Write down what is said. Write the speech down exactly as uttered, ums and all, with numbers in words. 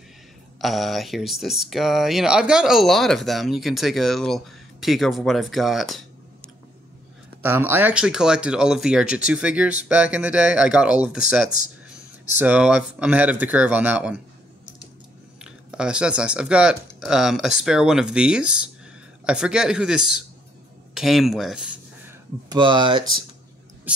Uh, here's this guy. You know, I've got a lot of them. You can take a little peek over what I've got. Um, I actually collected all of the Airjitzu figures back in the day. I got all of the sets. So I've, I'm ahead of the curve on that one. Uh, so that's nice. I've got um, a spare one of these. I forget who this came with, but